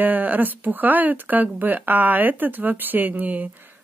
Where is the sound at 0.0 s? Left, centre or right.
Right.